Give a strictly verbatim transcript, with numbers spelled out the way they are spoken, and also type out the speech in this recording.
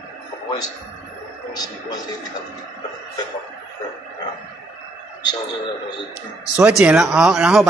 我会习惯先看，像现在都是锁紧了，好，然后把。